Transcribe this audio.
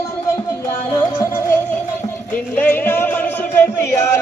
పెట్టి ఆలోచన చేసిన. నిండైన మనసు పెట్టి.